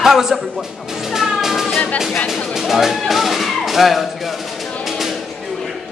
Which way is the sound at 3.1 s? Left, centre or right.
Centre.